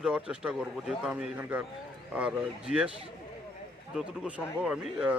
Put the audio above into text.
যাওয়ার চেষ্টা করব, যেহেতু আমি এখানকার আর জিএস, যতটুকু সম্ভব আমি।